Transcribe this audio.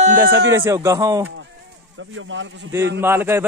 इंदा सभी रे से गाँव। माल का।